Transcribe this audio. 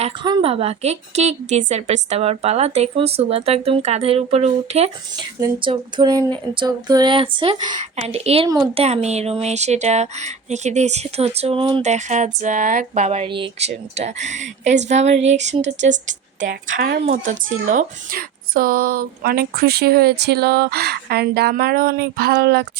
এখন বাবাকে কেক দিয়ে সারপ্রাইজ দেওয়ার পালা। দেখুন সুবা তো একদম কাঁধের উপরে উঠে চোখ ধরে আছে। অ্যান্ড এর মধ্যে আমি এই রুমে এসে এটা রেখে দিয়েছি। তো চলুন দেখা যাক বাবার রিয়েকশনটা। এস বাবার রিয়েকশনটা জাস্ট দেখার মতো ছিল। সো অনেক খুশি হয়েছিল অ্যান্ড আমারও অনেক ভালো লাগছে।